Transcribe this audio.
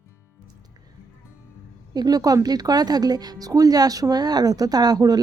এগুলো কমপ্লিট করা থাকলে স্কুল যাওয়ার সময় আর অত তাড়াহুড়ো।